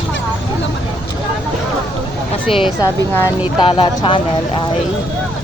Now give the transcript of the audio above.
Kasi sabi nga ni Tala Channel ay